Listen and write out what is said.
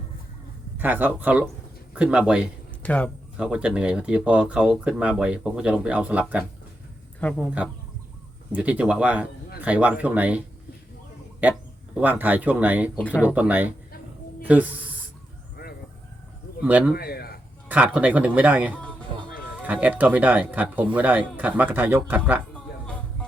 ถ้าเขาขึ้นมาบ่อย ครับ เขาก็จะเหนื่อยบางทีพอเขาขึ้นมาบ่อย ผมก็จะลงไปเอาสลับกัน ครับผม ครับ อยู่ที่จังหวะว่าใครว่างช่วงไหนแอดว่างถ่ายช่วงไหน ผมสะดวกตอนไหน คือเหมือนขาดคนใดคนหนึ่งไม่ได้ไง ขาดแอดก็ไม่ได้ ขาดผมก็ได้ ขาดมัคคทายก ขาดพระ